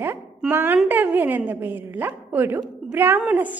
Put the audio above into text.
മാണ്ഡവ്യൻ എന്ന പേരുള്ള ഒരു ബ്രാഹ്മണ.